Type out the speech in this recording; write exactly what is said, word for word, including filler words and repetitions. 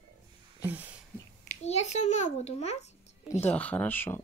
Я сама буду мазать. Да, хорошо.